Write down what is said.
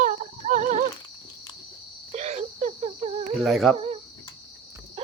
เป็นไรครับ